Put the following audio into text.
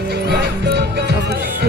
অবশ্যই।